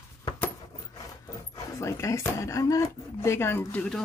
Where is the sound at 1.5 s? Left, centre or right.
Left.